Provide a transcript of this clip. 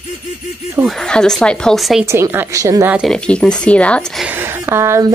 Oh, has a slight pulsating action there. I don't know if you can see that.